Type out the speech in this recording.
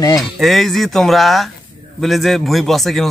এই যে তোমরা বলে যে ভুঁই বসে কেন।